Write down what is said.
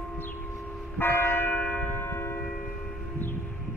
(no speech)